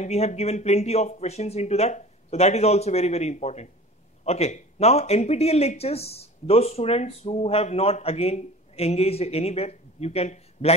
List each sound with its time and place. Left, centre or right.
0.0 s speech: left